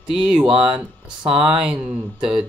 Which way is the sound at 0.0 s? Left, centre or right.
Centre.